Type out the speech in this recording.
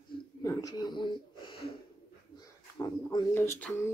Actually, I want on those times.